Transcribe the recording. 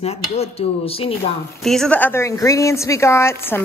Not good to sinigang. These are the other ingredients we got. Some